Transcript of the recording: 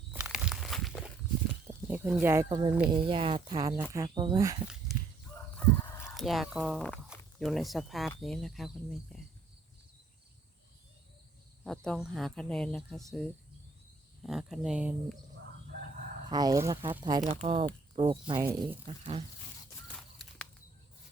ตอนนี้คุณยายก็ไม่มียาทานนะคะ เพราะว่า ยาก็อยู่ในสภาพนี้นะคะคุณแม่จ๋า เราต้องหาคะแนนนะคะ ซื้อ หาคะแนน ไถนะคะไถแล้วก็ปลูกใหม่อีกนะคะ